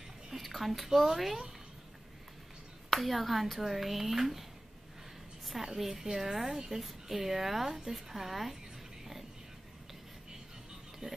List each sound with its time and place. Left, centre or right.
0.3 s speech: centre
0.8 s a woman's voice: centre
2.9 s speech: centre
5.6 s a woman's voice: centre
11.0 s speech: right